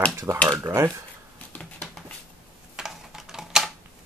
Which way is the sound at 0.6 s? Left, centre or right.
Right.